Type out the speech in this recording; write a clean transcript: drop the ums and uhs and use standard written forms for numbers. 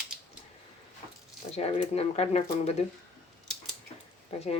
પછી આવી રીતના આમ કાઢી નાખવાનું બધું. પછી.